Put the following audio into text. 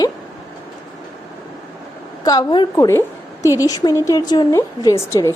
Cover করে 30 মিনিটের জন্যে রেস্টে রেখে।